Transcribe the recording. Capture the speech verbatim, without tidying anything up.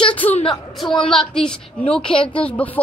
Sure to, to unlock these new characters before.